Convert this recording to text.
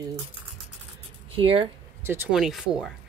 Here to 24.